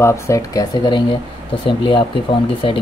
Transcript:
आप सेट कैसे करेंगे, तो सिंपली आपके फ़ोन की सेटिंग।